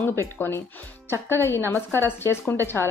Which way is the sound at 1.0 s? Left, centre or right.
Left.